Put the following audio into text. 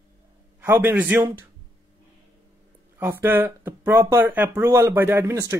have been resumed after the proper approval by the administration.